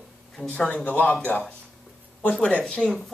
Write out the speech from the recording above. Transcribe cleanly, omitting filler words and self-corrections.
concerning the Logos, which would have seemed